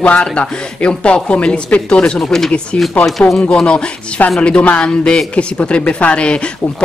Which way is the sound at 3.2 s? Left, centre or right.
Left.